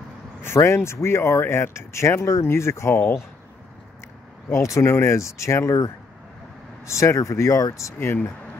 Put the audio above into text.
Friends, we are at Chandler Music Hall, also known as Chandler Center for the Arts in